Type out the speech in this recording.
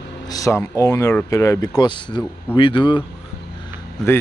Some owner operator, because we do this.